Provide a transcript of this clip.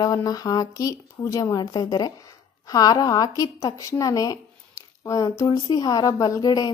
ಹಾಕಿ ಪೂಜೆ ಮಾಡ್ತಾ ಇದ್ದಾರೆ. ಹಾರ ಹಾಕಿದ ತಕ್ಷಣವೇ ತುಳಸಿ ಹಾರ ಬಲಗಡೆ.